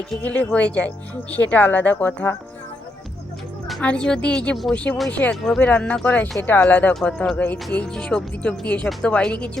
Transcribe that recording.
রেখে গেলে হয়ে যায়, সেটা আলাদা কথা। আর যদি এই যে বসে বসে একভাবে রান্না করা, সেটা আলাদা কথা। এই যে সবজি টবজি এসব তো বাইরে কিছু।